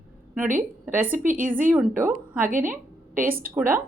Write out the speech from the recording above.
ನೋಡಿ, recipe easy ಉಂಟು, ಹಾಗೆಯೇ ಟೇಸ್ಟ್ ಕೂಡ.